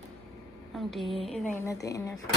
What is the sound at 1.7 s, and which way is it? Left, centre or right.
Speech, centre.